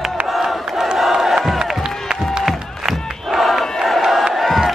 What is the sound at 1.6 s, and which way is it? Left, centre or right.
Music, right.